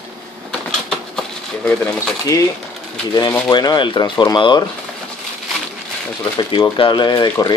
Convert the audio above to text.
¿Qué es lo que tenemos aquí? Aquí tenemos, bueno, el transformador con su respectivo cable de corriente.